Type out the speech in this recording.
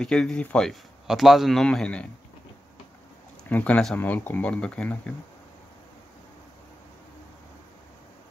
كده دي T 5. هتلاحظ ان هم هنا يعني، ممكن اسميه لكم برضك هنا كده.